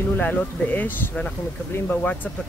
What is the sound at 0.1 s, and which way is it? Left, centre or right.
Speech, left.